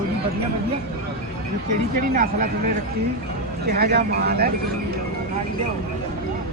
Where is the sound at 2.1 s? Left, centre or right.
Right.